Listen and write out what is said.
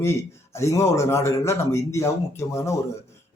அதிகமாக உள்ள நாடுகளில் நம்ம இந்தியாவும் முக்கியமான ஒரு.